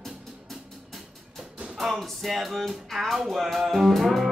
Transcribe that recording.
On the seventh hour.